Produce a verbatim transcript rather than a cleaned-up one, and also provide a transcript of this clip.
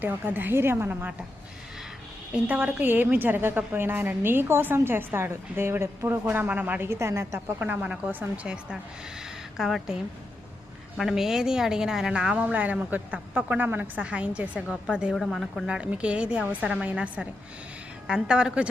ఒక ధైర్యం అన్నమాట. ఇంతవరకు ఏమీ జరగకపోయినా ఆయన నీ కోసం చేస్తాడు. దేవుడు ఎప్పుడు కూడా మనం అడిగితే ఆయన తప్పకుండా మన కోసం చేస్తాడు. కాబట్టి మనం ఏది అడిగినా ఆయన నామంలో ఆయన మనకు తప్పకుండా మనకు సహాయం చేసే గొప్ప దేవుడు మనకున్నాడు. మీకు ఏది అవసరమైనా సరే, అంతవరకు.